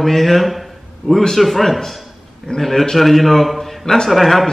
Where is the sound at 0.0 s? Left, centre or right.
Centre.